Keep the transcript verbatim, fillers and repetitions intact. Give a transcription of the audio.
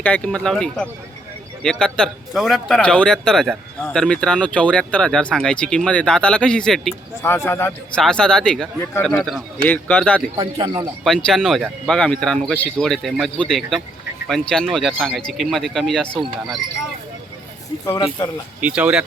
काय किंमत लावली? एकाहत्तर. चौऱ्याहत्तर. चौऱ्याहत्तर हजार. तर मित्रांनो, चौऱ्याहत्तर हजार सांगायची किंमत आहे. दाताला कशी सेटी? सहा सहा दात. सहा सहा दाते का? तर मित्रांनो, हे करदाते. पंच्याण्णवला. पंच्याण्णव हजार. बघा मित्रांनो, कशी जोड येते, मजबूत आहे एकदम. पंच्याण्णव हजार सांगायची किंमत आहे, कमी जास्त होऊन जाणार आहे. चौऱ्याहत्तरला. ही चौऱ्याहत्तर.